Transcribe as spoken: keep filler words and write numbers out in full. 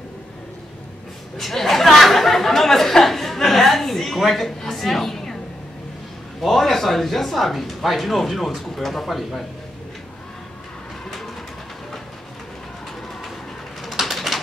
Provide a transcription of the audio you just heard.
Não, mas não é assim. Como é que é? Assim, ó. Olha só, eles já sabem. Vai, de novo, de novo, desculpa, eu atrapalhei, vai.